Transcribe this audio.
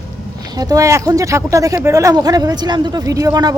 তো এখন যে ঠাকুরটা দেখে বেরোলাম, ওখানে ভেবেছিলাম দুটো ভিডিও বানাবো।